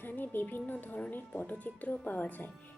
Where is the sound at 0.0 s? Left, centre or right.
Left.